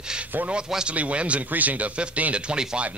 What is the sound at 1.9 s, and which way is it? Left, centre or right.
Speech, right.